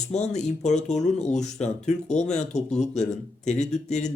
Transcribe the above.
Osmanlı İmparatorluğu'nu oluşturan Türk olmayan toplulukların tereddütlerinden.